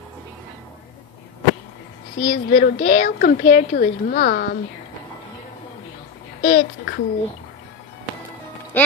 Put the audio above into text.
See his little tail compared to his mom. It's cool.